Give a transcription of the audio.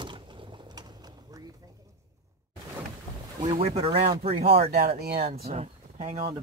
Were you thinking? We whip it around pretty hard down at the end, so hang on to.